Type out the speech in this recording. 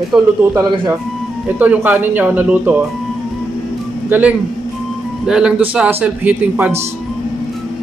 Ito, luto talaga siya. Ito yung kanin niya, oh, naluto. Oh. Galing. Dahil lang doon sa self-heating pads.